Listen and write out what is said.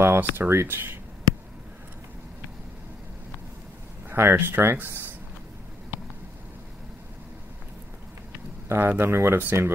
Allow us to reach higher strengths than we would have seen